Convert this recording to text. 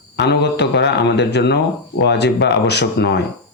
আনুগত্য করা আমাদের জন্য ওয়াজিব বা আবশ্যক নয়।